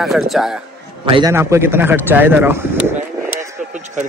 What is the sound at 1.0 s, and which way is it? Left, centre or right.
A man's voice, centre.